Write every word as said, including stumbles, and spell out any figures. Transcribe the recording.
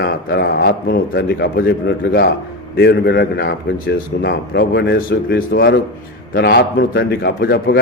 తన ఆత్మను తండ్రికి అప్పజెప్పినట్లుగా దేవుని బిడ్డ జ్ఞాపకం చేసుకుందాం. ప్రభు యేసు క్రీస్తు వారు తన ఆత్మను తండ్రికి అప్పజెప్పగా.